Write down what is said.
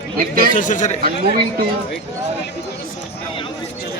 Lifted and moving to.